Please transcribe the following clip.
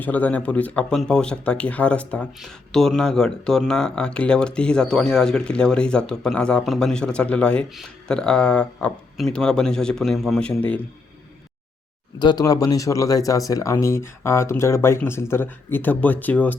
बनेश्वरला जाण्यापूर्वीच आपण पाहू शकता की हा रस्ता तोरणागड, तोरणा किल्ल्यावरतीही जातो आणि राजगड किल्ल्यावरही जातो. पण आज आपण बनेश्वरला चाललेलो आहे, तर मी तुम्हाला बनेश्वरची पूर्ण इन्फॉर्मेशन देईल. जर तुम्हाला बनेश्वरला जायचं असेल आणि तुमच्याकडे बाईक नसेल तर इथं बसची व्यवस्था.